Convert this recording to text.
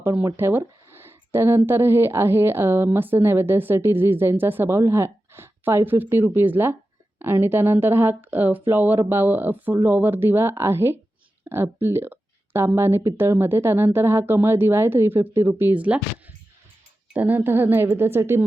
आपण मोठ्यावर. त्यानंतर हे आहे मस्त नैवेद्यासाठी डिझाईनचा सबाऊल, हा 550 रुपीजला. आणि त्यानंतर हा फ्लॉवर दिवा आहे तांबा आणि पितळमध्ये. त्यानंतर हा कमळ दिवा आहे 350 रुपीजला. त्यानंतर हा नैवेद्यासाठी.